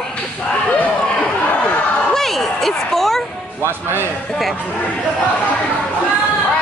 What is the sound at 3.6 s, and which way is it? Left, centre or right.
Speech, right.